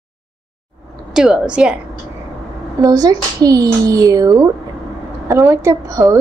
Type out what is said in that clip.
Duos, yeah. Those are cute. I don't like their pose.